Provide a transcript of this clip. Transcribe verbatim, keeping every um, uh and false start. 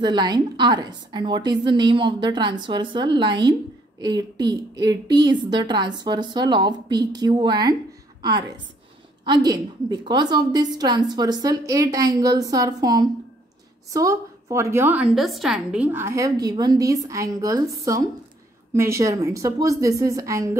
The line R S. And what is the name of the transversal? Line A T. A T is the transversal of P Q and R S. Again, because of this transversal, eight angles are formed. So, for your understanding, I have given these angles some measurement. Suppose this is angle.